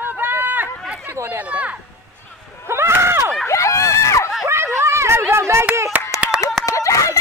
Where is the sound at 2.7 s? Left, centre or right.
Right.